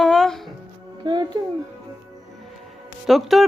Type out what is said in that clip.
Aha, gördün mü? Doktor.